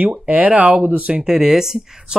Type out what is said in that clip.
Era algo do seu interesse, só